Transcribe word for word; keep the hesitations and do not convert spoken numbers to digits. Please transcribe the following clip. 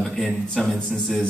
In some instances,